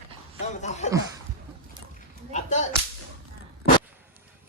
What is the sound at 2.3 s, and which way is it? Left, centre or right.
Whip, left.